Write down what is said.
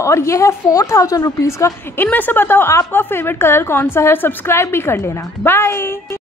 और ये है 4000 रुपीज़ का। इनमें से बताओ आपका फेवरेट कलर कौन सा है। सब्सक्राइब भी कर लेना। बाय।